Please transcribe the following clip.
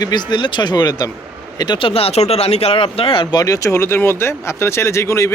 Piece নিলে 600 করে দাম। এটা হচ্ছে আপনার আঁচলটা রানি কালার আপনার, আর বডি হচ্ছে হলুদের মধ্যে। আপনারা চাইলে যে কোনো।